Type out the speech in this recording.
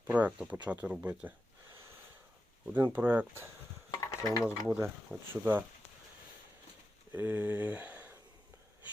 Проекти почати робити. Один проект це у нас буде от сюди.